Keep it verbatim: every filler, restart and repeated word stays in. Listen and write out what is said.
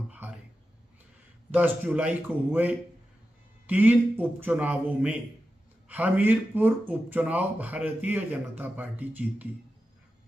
हारे। दस जुलाई को हुए तीन उपचुनावों में हमीरपुर उपचुनाव भारतीय जनता पार्टी जीती।